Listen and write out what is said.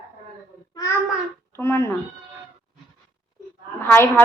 তোমার না। ভাই।